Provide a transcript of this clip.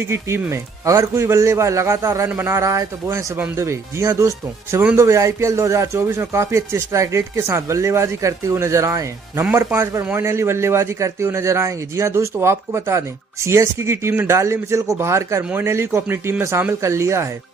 की टीम में अगर कोई बल्लेबाज लगातार रन बना रहा है तो वो है शिवम दुबे। जी हां दोस्तों, शिवम दुबे आईपीएल 2024 में काफी अच्छे स्ट्राइक रेट के साथ बल्लेबाजी करते हुए नजर आए हैं। नंबर 5 पर मोइन अली बल्लेबाजी करते हुए नजर आएंगे। जी हां दोस्तों, आपको बता दें सीएसके की टीम ने डार्ली मिचेल को बाहर कर मोइन अली को अपनी टीम में शामिल कर लिया है।